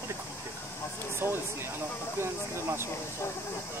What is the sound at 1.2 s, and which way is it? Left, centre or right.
Speech, right.